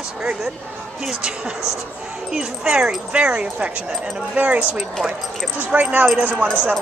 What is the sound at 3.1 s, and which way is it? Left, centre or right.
Speech, centre.